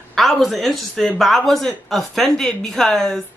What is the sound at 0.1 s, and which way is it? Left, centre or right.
Speech, centre.